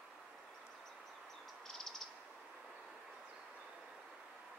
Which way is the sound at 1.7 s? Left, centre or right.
Centre.